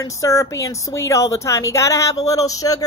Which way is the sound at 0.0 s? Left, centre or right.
Left.